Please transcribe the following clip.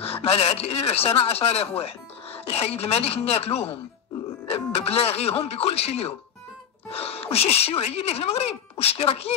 مع العدل الحسنة 10,000 واحد. يحيد الملك ناكلوهم ببلاغيهم بكل شيء ليهم. واش الشيوعيين اللي في المغرب والاشتراكيين.